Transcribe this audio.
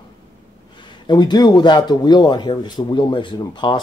And we do without the wheel on here because the wheel makes it impossible.